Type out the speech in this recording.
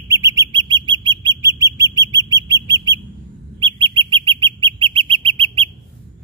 (no speech)